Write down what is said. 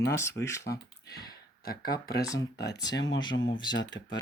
У нас вийшла така презентація. Можемо взяти.